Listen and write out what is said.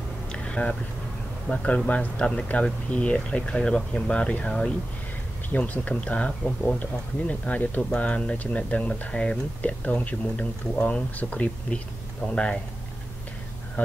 បាទក្រោយបានស្ដាប់នៃការវិភាគខ្លីៗរបស់ខ្ញុំបាទរួចហើយខ្ញុំសង្ឃឹមថាបងប្អូនទាំងអស់គ្នានឹងអាចទទួលបាននូវចំណេះដឹងបន្ថែមទាក់ទងជាមួយនឹងតួអង្គសុគ្រីពនេះផងដែរ។